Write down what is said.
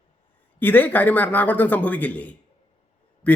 ഇതേ കാര്യം എറണാകുളത്തും സംഭവിക്കില്ലേ?